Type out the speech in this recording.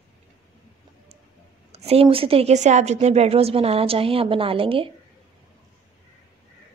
Same उसी तरीके से आप जितने ब्रेड रोल्स बनाना चाहें आप बना लेंगे।